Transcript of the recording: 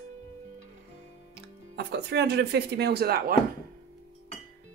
I've got 350 mils of that one.